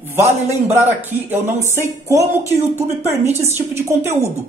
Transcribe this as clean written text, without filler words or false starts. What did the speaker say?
Vale lembrar aqui, eu não sei como que o YouTube permite esse tipo de conteúdo.